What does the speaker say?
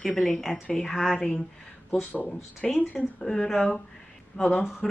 Kibbeling en 2 haring kostte ons €22. We hadden een